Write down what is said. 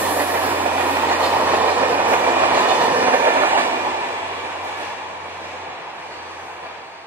(no speech)